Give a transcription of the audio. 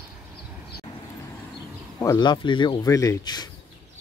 What a lovely little village.